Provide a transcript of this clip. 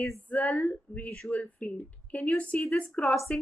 Nasal visual field. Can you see this crossing?